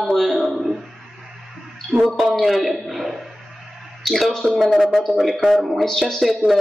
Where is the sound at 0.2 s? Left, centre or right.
Centre.